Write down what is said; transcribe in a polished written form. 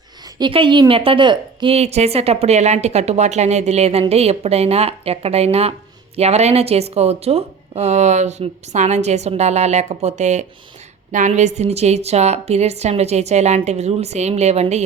ఇక ఈ మెథడ్కి చేసేటప్పుడు ఎలాంటి కట్టుబాట్లు అనేది లేదండి. ఎప్పుడైనా ఎక్కడైనా ఎవరైనా చేసుకోవచ్చు. స్నానం చేసి ఉండాలా, లేకపోతే నాన్ వెజ్ తిని చేయొచ్చా, పీరియడ్స్ టైంలో చేయొచ్చా, ఇలాంటి రూల్స్ ఏం లేవండి.